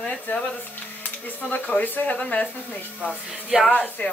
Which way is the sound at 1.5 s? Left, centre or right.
Left.